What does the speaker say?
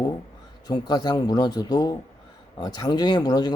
종가상 무너져도 장중에 무너진.